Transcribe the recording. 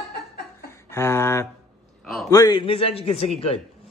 Happy. Oh. Wait, Miss Angie can sing it good.